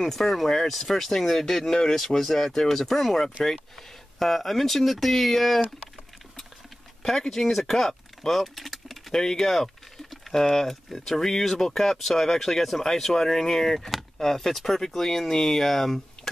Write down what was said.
Firmware. It's the first thing that I did notice was that there was a firmware update. I mentioned that the packaging is a cup. Well, there you go. It's a reusable cup, so I've actually got some ice water in here. Fits perfectly in the